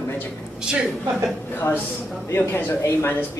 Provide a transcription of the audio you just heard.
Magic. Shoot. Because you cancel A minus B.